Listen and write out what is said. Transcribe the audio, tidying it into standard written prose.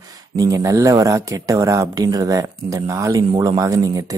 நீங்கள் நல்லவரா கெட்டவரா அப்படின்றத இந்த நாளின் மூலமாக நீங்கள்